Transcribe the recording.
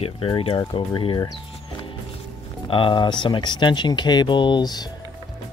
Get very dark over here. Some extension cables.